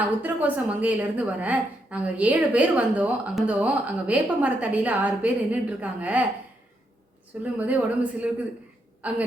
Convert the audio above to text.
உத்தரகோச மங்கையிலேருந்து வரேன். நாங்கள் 7 பேர் வந்தோம். அங்கே வேப்ப மரத்தடியில் 6 பேர் நின்றுட்டு இருக்காங்க. சொல்லும் போதே உடம்பு சிலிர்க்குது. அங்கே